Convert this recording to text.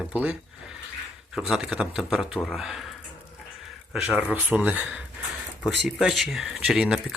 Були, щоб знати, яка там температура. Жар розсуне по всій печі, чирій напікає.